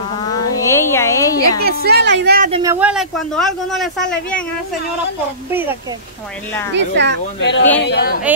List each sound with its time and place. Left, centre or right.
0.7 s a sound: centre
1.6 s a woman's voice: right
2.6 s speech: centre
5.5 s a woman's voice: centre
6.7 s a woman's voice: right
7.3 s speech: left